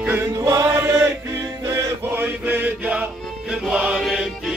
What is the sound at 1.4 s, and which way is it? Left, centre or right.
Music, right.